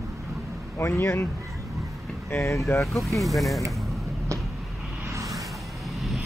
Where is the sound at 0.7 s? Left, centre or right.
Left.